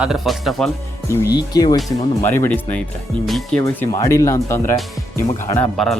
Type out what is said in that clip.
ಆದರೆ first of all ನೀವು eKYC ಒಂದು ಮರಿಬೇಡಿ ಸ್ನೇಹಿತರೆ. ನೀವು eKYC ಮಾಡಿಲ್ಲ ಅಂತಂದರೆ ನಿಮಗೆ ಹಣ ಬರಲ್ಲ.